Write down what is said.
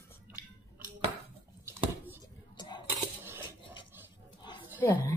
这。